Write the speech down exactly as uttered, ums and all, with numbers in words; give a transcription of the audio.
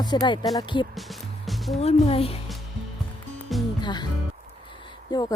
จะได้แต่ละคลิป โอ้ยเมื่อย นี่ค่ะ โยก